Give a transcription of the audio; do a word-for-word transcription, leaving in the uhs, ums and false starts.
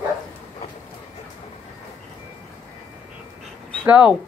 Go.